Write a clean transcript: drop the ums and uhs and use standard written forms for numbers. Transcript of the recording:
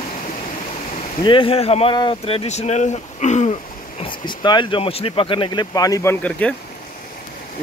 ये है हमारा ट्रेडिशनल स्टाइल जो मछली पकड़ने के लिए पानी बंद करके।